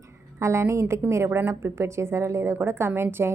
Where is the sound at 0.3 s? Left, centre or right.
Right.